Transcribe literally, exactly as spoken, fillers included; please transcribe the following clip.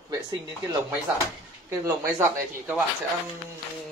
Vệ sinh đến cái lồng máy giặt. Cái lồng máy giặt này thì các bạn sẽ.